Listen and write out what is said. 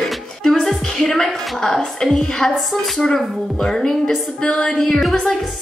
There was this kid in my class and he had some sort of learning disability. He was like